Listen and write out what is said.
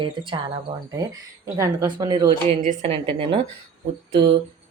అయితే చాలా బాగుంటాయి. ఇంకా అందుకోసం ఈ రోజు ఏం చేస్తానంటే నేను ఉత్తు.